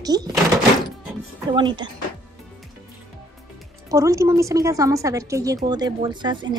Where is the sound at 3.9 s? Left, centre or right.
Centre.